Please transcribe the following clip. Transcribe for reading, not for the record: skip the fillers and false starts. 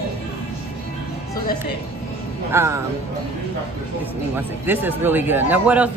So that's it. Just give me one second. This is really good. Now, what else?